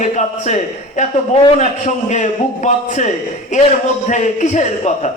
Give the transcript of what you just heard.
কাঁদছে, এত বোন একসঙ্গে বুক বাঁধছে, এর মধ্যে কিসের কথা?